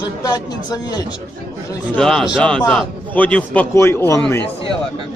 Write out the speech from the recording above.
Уже пятница вечер. Уже всё, уже шаббат. Входим в покой онный.